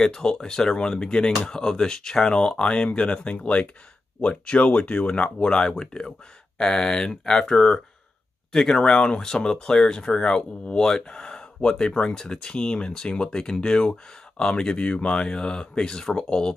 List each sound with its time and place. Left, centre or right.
0.0 s speech: centre